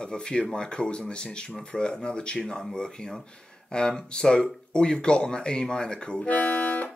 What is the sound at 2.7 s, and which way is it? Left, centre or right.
Speech, centre.